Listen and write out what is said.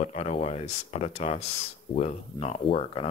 But otherwise other tasks will not work. And